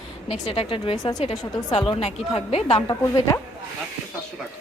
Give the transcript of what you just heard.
Next এটা একটা dress আছে, এটার সাথেও সালোয়ার একই থাকবে। দামটা পড়বে এটা মাত্র 700 টাকা।